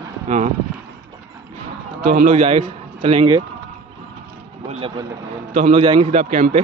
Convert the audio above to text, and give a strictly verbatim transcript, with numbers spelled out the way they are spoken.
हाँ तो हम लोग जाए चलेंगे, बोल ले बोल ले बोल ले। तो हम लोग जाएंगे सीधा आप कैंप पे।